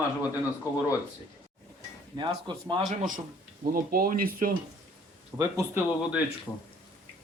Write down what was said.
Смажувати на сковородці. М'яско смажимо, щоб воно повністю випустило водичку.